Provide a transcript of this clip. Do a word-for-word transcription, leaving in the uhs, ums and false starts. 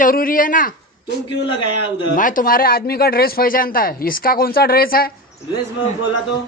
जरूरी है ना. तुम क्यों लगाया उधर? मैं तुम्हारे आदमी का ड्रेस पहचानता है, इसका कौन सा ड्रेस है? ड्रेस में बोला तो.